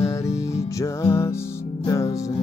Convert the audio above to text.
That he just doesn't.